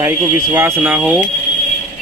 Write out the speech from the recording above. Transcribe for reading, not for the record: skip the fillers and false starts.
भाई को विश्वास ना हो।